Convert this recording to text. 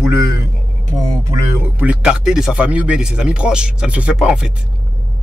l'écarter de sa famille ou bien de ses amis proches. Ça ne se fait pas en fait.